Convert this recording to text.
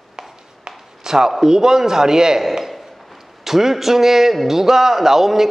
자, 5번 자리에 둘 중에 누가 나옵니까?